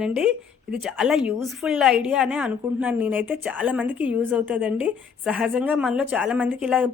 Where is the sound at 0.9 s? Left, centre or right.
Centre.